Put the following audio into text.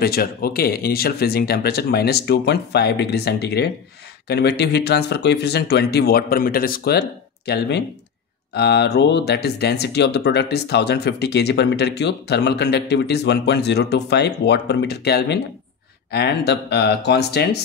Temperature, okay, initial freezing temperature minus 2.5 degree centigrade. Convective heat transfer coefficient 20 watt per meter square Kelvin. Rho, that is density of the product, is 1050 kg per meter cube. Thermal conductivity is 1.025 watt per meter Kelvin, and the constants.